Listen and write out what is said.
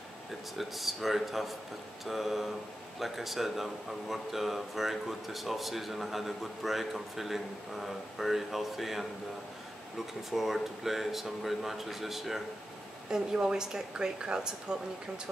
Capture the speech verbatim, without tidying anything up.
It's, it's very tough, but uh, like I said, I, I worked uh, very good this off season. I had a good break. I'm feeling uh, very healthy and uh, looking forward to play some great matches this year. And you always get great crowd support when you come to.